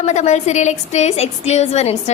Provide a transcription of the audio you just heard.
நம்ம Tamil serial express exclusive.